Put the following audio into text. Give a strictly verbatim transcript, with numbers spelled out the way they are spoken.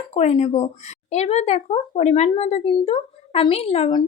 করে নেব। এরপর দেখো পরিমাণ মতো কিন্তু আমি লবণ।